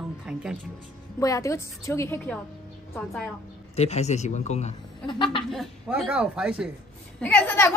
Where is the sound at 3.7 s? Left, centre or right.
Left.